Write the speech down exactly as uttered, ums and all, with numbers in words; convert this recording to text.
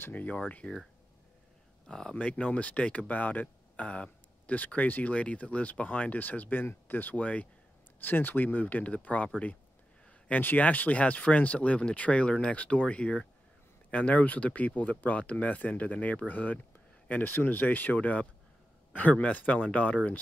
In her yard here. Uh, make no mistake about it, uh, this crazy lady that lives behind us has been this way since we moved into the property. And she actually has friends that live in the trailer next door here. And those are the people that brought the meth into the neighborhood. And as soon as they showed up, her meth felon daughter and